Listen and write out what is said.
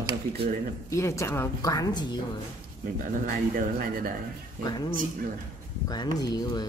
Xong phi cơ đấy là Ý là chạm vào quán gì mà. Mình bảo nó lai đi đâu nó lai ra đấy. Quán xịn luôn. Quán gì mà.